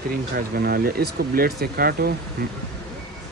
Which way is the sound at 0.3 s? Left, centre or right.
Right.